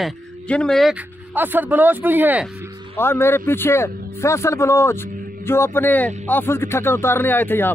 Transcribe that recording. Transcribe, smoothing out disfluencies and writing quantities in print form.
जिनमें एक असद बलोच भी हैं और मेरे पीछे फैसल बलोच जो अपने ऑफिस की थकन उतारने आए थे यहाँ।